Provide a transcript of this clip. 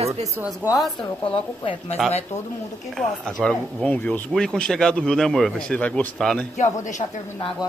As pessoas gostam, eu coloco o coentro, mas não é todo mundo que gosta. Agora vamos ver os guri quando chegar do Rio, né, amor? Ver se vai gostar, né? Aqui, ó, vou deixar terminar agora.